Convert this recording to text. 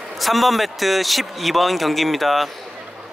3번 매트 12번 경기입니다.